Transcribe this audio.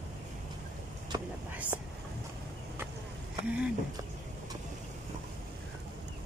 Labas. Ayan.